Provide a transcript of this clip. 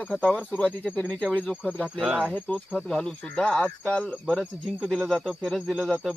खतावर सुरुवातीच्या पेरणीच्या वेळी जो खत घातलेला आहे तोच खत घालून सुद्धा आजकाल बरंच झिंक दिलं जातं, फेरस दिलं जातं.